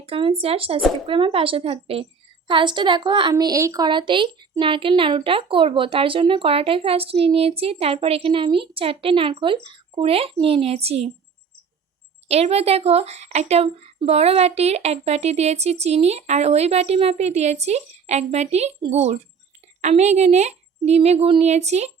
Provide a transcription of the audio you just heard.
Comment, share, subscribe করে আমার পাশে থাকবে। ফার্স্টে দেখো আমি এই কড়াতেই নারকেল নাড়ুটা করব, তার জন্য কড়াটাই ফার্স্ট নিয়ে নিয়েছি। তারপর এখানে আমি 4টে নারকেল কুড়ে নিয়ে নিয়েছি। এরপর দেখো একটা বড় বাটির এক বাটি দিয়েছি চিনি, আর ওই বাটি মাপে দিয়েছি এক বাটি গুড়। আমি এখানে ডিমে গুড় নিয়েছি।